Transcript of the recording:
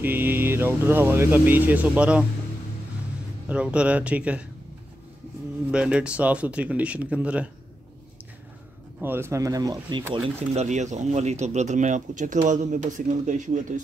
ये router Huawei का B612 router है, ठीक है, ब्रांडेड साफ़ सुथरी कंडीशन के अंदर है। और इसमें मैंने अपनी कॉलिंग सिम डाली है ज़ोंग वाली। तो ब्रदर मैं आपको चेक करवा दूँ, मेरे पास सिग्नल का इशू है तो।